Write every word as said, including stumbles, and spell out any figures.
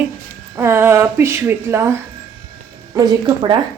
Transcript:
अं, पिशवीतला म्हणजे कपडा.